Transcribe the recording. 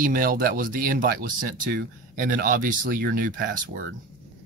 Email that was the invite was sent to, and then obviously your new password.